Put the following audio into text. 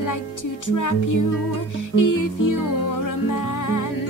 Like to trap you if you're a man.